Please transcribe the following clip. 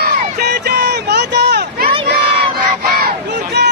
Jai Jai Mata. Durga.